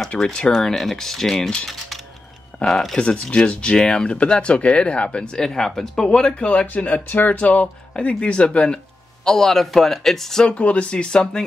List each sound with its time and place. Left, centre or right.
0.2 s speech: centre
2.6 s speech: centre
3.0 s speech: centre
6.0 s speech: centre